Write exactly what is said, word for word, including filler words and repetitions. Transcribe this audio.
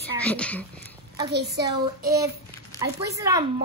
Sorry. Okay, so if I place it on